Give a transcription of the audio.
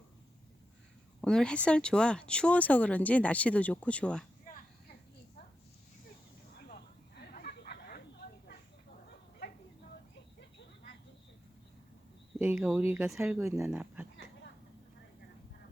오늘 햇살 좋아. 추워서 그런지 날씨도 좋고 좋아. 여기가 우리가 살고 있는 아파트.